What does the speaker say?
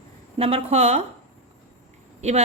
Number খ। এবার।